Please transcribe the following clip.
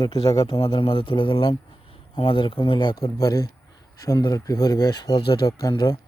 একটি জায়গা তোমাদের মাঝে তুলে ধরলাম। আমাদের কুমিল্লা কোটবাড়ি সুন্দর একটি পরিবেশ, পর্যটক কেন্দ্র।